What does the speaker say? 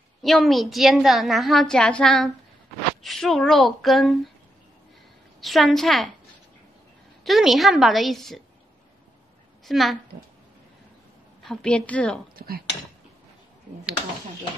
用米煎的，然后加上素肉跟酸菜，就是米汉堡的意思，是吗？对。好别致哦。走开。颜色不好看。